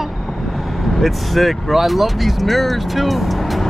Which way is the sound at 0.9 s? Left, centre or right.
Centre.